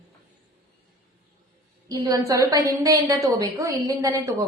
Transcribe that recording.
ಇಲ್ಲಿ ಒಂದ್ ಸ್ವಲ್ಪ ಹಿಂದೆಯಿಂದ ತಗೋಬೇಕು, ಇಲ್ಲಿಂದಾನೇ.